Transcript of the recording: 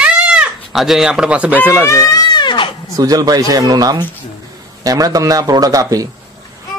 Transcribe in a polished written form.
આજે અહીંયા આપણા પાસે બેસેલા છે સુજલભાઈ છે એમનું નામ. એમણે તમને આ પ્રોડક્ટ આપી.